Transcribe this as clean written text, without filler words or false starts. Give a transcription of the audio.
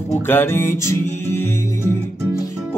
Carente.